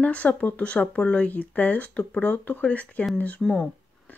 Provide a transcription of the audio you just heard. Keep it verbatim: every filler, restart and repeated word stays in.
Ένας από τους απολογητές του πρώτου χριστιανισμού.